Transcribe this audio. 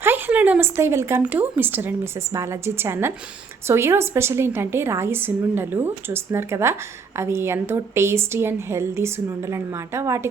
Hi, hello, నమస్తే. Welcome to Mr and Mrs Balaji channel. So ఈరోజు special ఏంటంటే రాగి సున్నుండలు. చూస్తున్నారు కదా, అవి ఎంతో tasty and healthy సున్నుండలు అనమాట. వాటి